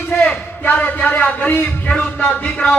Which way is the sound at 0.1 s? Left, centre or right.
Left.